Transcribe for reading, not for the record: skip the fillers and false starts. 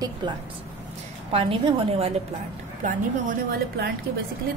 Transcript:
Plants, पानी में होने वाले प्लांट। पानी में होने वाले प्लांट के बेसिकली।